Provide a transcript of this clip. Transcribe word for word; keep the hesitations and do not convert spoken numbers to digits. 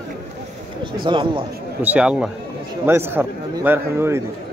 صلاح الله. كلشي على الله، الله يسخر، الله يرحم الوالدين.